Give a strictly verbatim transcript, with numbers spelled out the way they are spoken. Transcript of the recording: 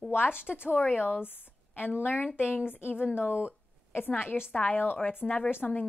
Watch tutorials and learn things even though it's not your style or it's never something.